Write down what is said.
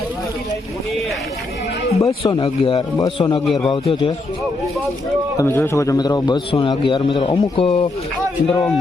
211, 211 ભાવ થયો છે. તમે જોઈ શકો છો મિત્રો, 211. મિત્રો, અમુક મિત્રો.